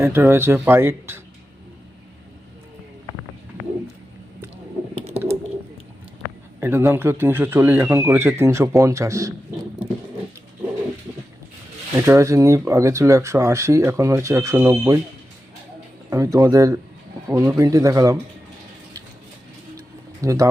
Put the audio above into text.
এটা রয়েছে পাইট। এটার দাম ছিল 340, এখন করেছে 350। এটা রয়েছে নিপ, আগে ছিল 180, এখন হয়েছে 190। আমি তোমাদের পুরোনো প্রিন্টই দেখালাম, কিন্তু দাম।